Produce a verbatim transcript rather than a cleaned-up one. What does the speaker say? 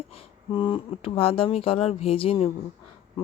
একটু বাদামি কালার ভেজে নেব।